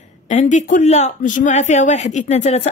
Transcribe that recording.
عندي كل مجموعة فيها 1 2 3.